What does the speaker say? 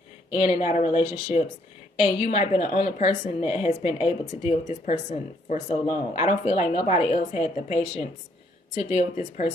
in and out of relationships. And you might be the only person that has been able to deal with this person for so long. I don't feel like nobody else had the patience to deal with this person.